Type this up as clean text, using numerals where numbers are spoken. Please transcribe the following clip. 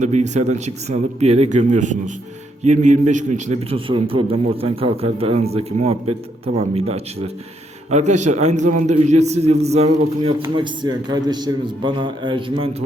Bilgisayardan çıktısını alıp bir yere gömüyorsunuz. 20-25 gün içinde bütün sorun problem ortadan kalkar ve aranızdaki muhabbet tamamıyla açılır. Arkadaşlar, aynı zamanda ücretsiz yıldızname bakımı yaptırmak isteyen kardeşlerimiz bana Ercüment.